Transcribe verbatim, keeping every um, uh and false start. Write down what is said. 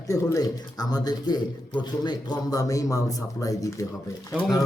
হলে আমাদেরকে প্রথমে কম দামেই মাল সাপ্লাই দিতে হবে। এবং।